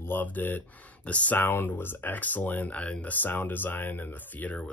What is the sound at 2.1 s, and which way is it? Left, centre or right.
Speech, left.